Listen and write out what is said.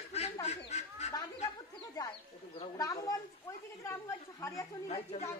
Student আছে, রাধিকাপুর থেকে যায়, রামগঞ্জ, ওইদিকে যে রামগঞ্জ হারিয়াচনি নাকি জায়গা।